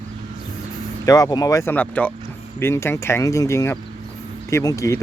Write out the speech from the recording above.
แต่ว่าผมเอาไว้สำหรับเจาะดินแข็งๆจริงๆครับ ที่บุ้งกี